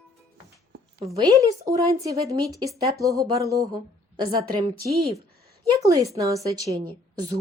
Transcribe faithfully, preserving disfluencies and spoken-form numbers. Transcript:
Виліз уранці ведмідь із теплого барлогу, затремтів, як лист на осочині.